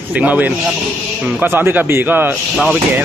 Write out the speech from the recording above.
สิงห์มาวิน ก็ซ้อมที่กระบี่ก็ซ้อมกับพี่เก๋